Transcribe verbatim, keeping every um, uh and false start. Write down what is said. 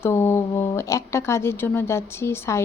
তো একটা কাজের জন্য যাচ্ছি। সাইড।